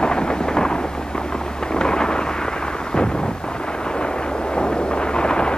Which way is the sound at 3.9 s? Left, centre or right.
Left.